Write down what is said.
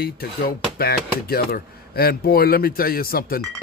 To go back together. And boy, let me tell you something.